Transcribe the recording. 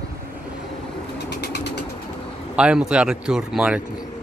هاي مطيار التور مالتنا.